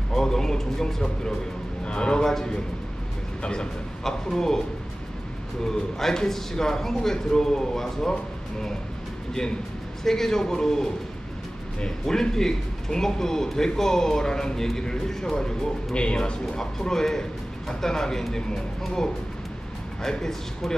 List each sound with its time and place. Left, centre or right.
0.1 s a man's voice: centre
1.9 s a man's voice: left
4.0 s a man's voice: centre
10.0 s a man's voice: centre